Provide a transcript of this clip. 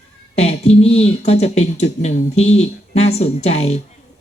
แต่ที่นี่ก็จะเป็นจุดหนึ่งที่น่าสนใจ